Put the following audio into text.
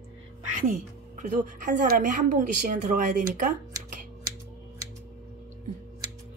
많이. 그래도 한 사람이 한 봉지씩은 들어가야 되니까 이렇게.